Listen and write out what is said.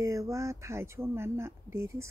ว่าถ่ายช่วงนั้นน่ะดีที่